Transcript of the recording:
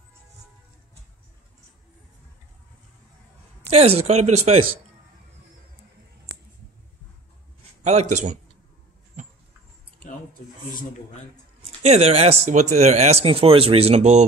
Yeah, this is quite a bit of space. I like this one. No, reasonable rent. Yeah, what they're asking for is reasonable.